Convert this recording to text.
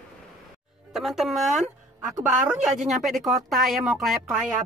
Teman-teman, aku baru aja nyampe di kota ya, mau kelayap-kelayap.